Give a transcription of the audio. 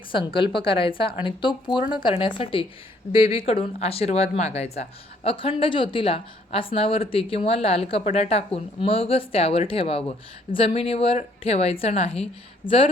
संकल्प करायचा आणि तो पूर्ण करण्यासाठी देवीकडून आशीर्वाद मागायचा. अखंड ज्योतीला आसनावरती किंवा लाल कपडा टाकून मगच त्यावर ठेवावं, जमिनीवर ठेवायचं नाही. जर